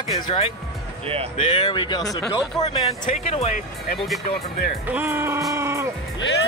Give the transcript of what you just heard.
Is, right? Yeah. There we go. So go for it, man. Take it away, and we'll get going from there. Yeah!